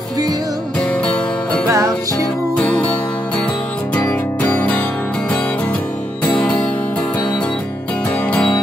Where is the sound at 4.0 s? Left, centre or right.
Centre.